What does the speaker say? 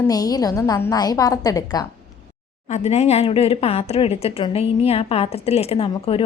നെയ്യിലൊന്ന് നന്നായി വറുത്തെടുക്കാം. അതിനായി ഞാനിവിടെ ഒരു പാത്രം എടുത്തിട്ടുണ്ട്. ഇനി ആ പാത്രത്തിലേക്ക് നമുക്കൊരു